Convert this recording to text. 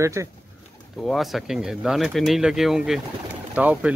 बैठे तो वो आ सकेंगे, दाने पे नहीं लगे होंगे, ताव पे।